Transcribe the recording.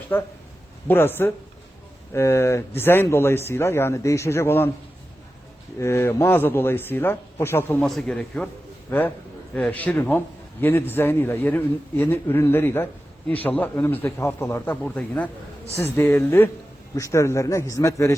Burası dizayn dolayısıyla, yani değişecek olan mağaza dolayısıyla boşaltılması gerekiyor ve Şirin Home yeni dizaynıyla, yeni ürünleriyle inşallah önümüzdeki haftalarda burada yine siz değerli müşterilerine hizmet verecek.